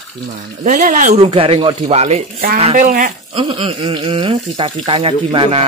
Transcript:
Gimana? Lah lah lah, urung garing kok diwalik. Kantil ngek. Cita-citanya gimana?